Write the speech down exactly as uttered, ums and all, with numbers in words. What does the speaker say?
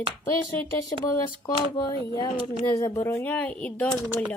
Підписуйтесь обов'язково, я вам не забороняю і дозволяю.